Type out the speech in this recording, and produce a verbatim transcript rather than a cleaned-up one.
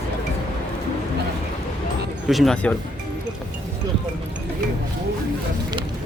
조심하세요, 여러분.